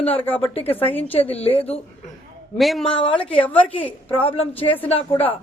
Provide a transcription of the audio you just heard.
కాబట్టి ఇక సహించేది లేదు. మేము మా వాళ్ళకి ఎవరికి ప్రాబ్లం చేసినా కూడా.